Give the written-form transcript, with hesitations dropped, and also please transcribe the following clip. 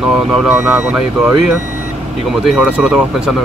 No he hablado nada con nadie todavía y como te dije, ahora solo estamos pensando en